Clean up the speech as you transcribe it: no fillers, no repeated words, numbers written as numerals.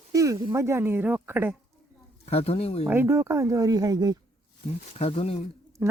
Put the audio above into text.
એ મજાની રોકડે. ખાધું નહીં હોય. ભાઈ ડોકા જો રિહાઈ ગઈ. ખાધું નહીં હોય.